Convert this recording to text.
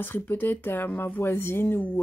Ça serait peut-être à ma voisine ou